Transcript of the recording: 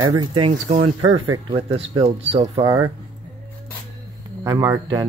Everything's going perfect with this build so far. I marked on